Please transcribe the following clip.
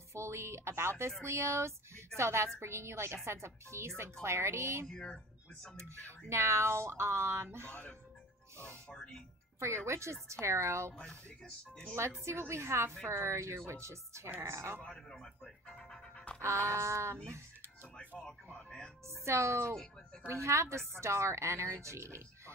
Fully about this, Leos. So that's bringing you like a sense of peace and clarity. Now, for your Witch's Tarot, let's see what we have for your Witch's Tarot. So we have the star energy.